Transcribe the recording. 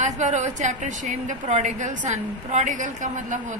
آز پرو أسۍ chapter شیٚیِم، The Prodigal Son۔ Prodigal کا مطلب۔